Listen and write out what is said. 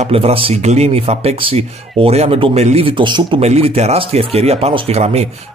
Πλευρά συγκλίνει, θα παίξει ωραία με το Μελίδη, το σουτ του Μελίδη, τεράστια ευκαιρία πάνω στη γραμμή.